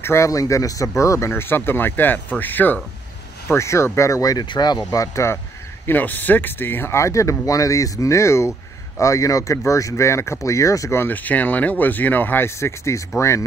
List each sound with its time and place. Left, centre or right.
0.0 s speech: left
1.3 s speech: left
3.4 s speech: left
4.9 s speech: left
5.9 s speech: left
11.0 s speech: left